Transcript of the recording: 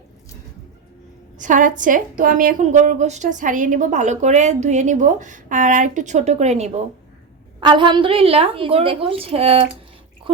ছাড়াচ্ছে। তো আমি এখন গরুর গোশটা ছাড়িয়ে নিব, ভালো করে ধুয়ে নিব আর একটু ছোট করে নিব। আলহামদুলিল্লাহ, গরুর গোশত।